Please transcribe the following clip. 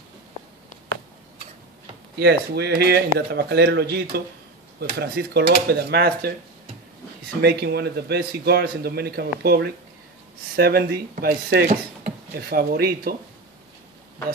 Yes, we're here in the Tabacalera Hoyito with Francisco Lopez, the master. He's making one of the best cigars in Dominican Republic, 70 by 6, El Favorito.